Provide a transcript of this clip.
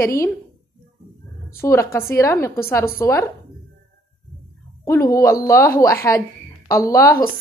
الكريم، سورة قصيرة من قصار الصور. قل هو الله أحد، الله.